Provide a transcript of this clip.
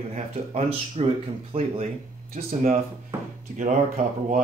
Even have to unscrew it completely, just enough to get our copper wire.